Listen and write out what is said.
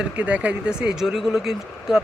দেখাই দিতেছি। এই জরিগুলো কিন্তু।